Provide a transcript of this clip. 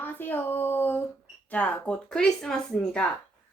안녕하세요. 자, 곧 크리스마스입니다.